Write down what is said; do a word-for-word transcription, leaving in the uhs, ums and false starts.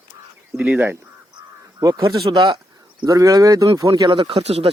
दिली जाईल व खर्चसुद्धा जर वेळोवेळी तुम्ही फोन केला तर खर्चसुद्धा.